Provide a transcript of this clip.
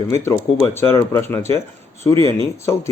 મિત્રો, ખૂબ જ સરળ પ્રશ્ન છે. સૂર્યની સૌથી